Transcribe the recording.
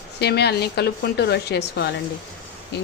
సేమియాలని కలుపుకుంటూ రోస్ట్ చేసుకోవాలండి.